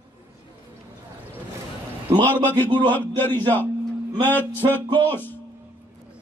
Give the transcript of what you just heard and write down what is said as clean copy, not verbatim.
المغاربة كيقولوها بالدارجة، ما تفكوش.